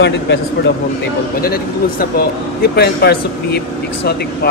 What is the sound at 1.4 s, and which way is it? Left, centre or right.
Speech, left.